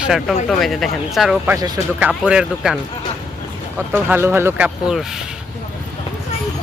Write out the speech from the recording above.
টমটমে যে দেখেন চারপাশে শুধু কাপড়ের দোকান, কত ভালো ভালো কাপড়।